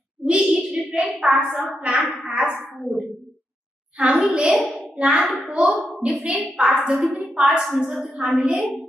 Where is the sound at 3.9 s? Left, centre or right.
Centre.